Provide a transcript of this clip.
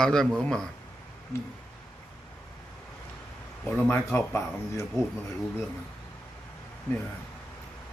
ได้เหมือมา ผลไม้เข้าปากมันจะพูดมันไม่รู้เรื่องนะ เนี่ยนะ